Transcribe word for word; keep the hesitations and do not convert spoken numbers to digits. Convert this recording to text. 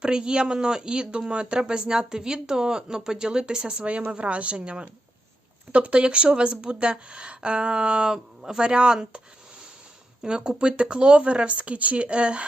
Приємно, і думаю, треба зняти відео, ну, поділитися своїми враженнями. Тобто, якщо у вас буде е, варіант купити кловеровський чи е,